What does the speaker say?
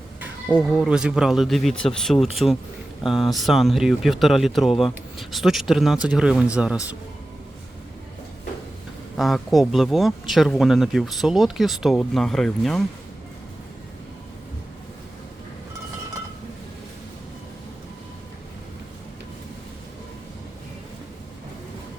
Ого, розібрали, дивіться, всю цю сангрію, 1,5-літрова. 114 гривень зараз. А Коблево, червоне напівсолодке, 101 гривня.